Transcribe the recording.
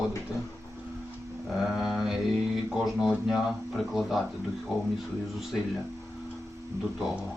І кожного дня прикладати духовні свої зусилля до того.